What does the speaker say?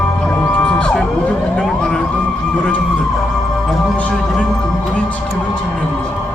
바로 조선시대 모든 권력을 발하였던 궁궐의 정문을 남궁식이 그린 금군이 지키는 장면입니다.